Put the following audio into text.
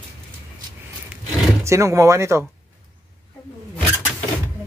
Sinong gumawa nito?